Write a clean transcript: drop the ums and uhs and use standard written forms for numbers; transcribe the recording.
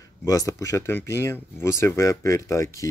Basta puxar a tampinha, você vai apertar aqui.